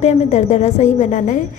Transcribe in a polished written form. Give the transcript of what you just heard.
पे हमें दरदरा सा ही बनाना है।